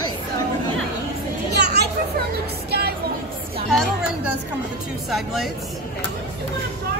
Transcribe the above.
Yeah, I prefer Luke Skywalker. Paddle ring does come with the two side blades.